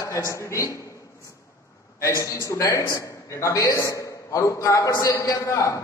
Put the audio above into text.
STD students database, और वो कहां पर सेव किया था?